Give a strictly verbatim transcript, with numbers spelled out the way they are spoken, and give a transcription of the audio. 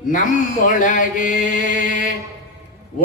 ನಮ್ಮೊಳಗೆ.